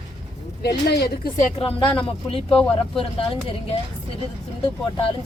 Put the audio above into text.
வெல்லம் எதுக்கு சேர்க்குறோம்னா நம்ம புளிப்போ உரப்பு இருந்தாலும் சரிங்க, சிறிது துண்டு போட்டாலும்.